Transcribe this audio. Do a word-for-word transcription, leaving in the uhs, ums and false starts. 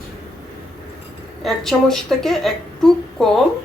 এক চামচ থেকে একটু কম।